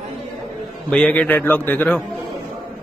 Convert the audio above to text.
भैया के डेडलॉक देख रहे हो।